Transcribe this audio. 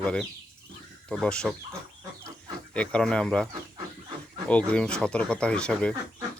পারে। তো দর্শক, এ কারণে আমরা অগ্রিম সতর্কতা হিসাবে।